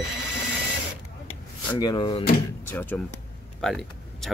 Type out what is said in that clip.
한 개는 제가 좀 빨리.